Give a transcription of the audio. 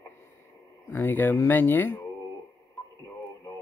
And you go menu.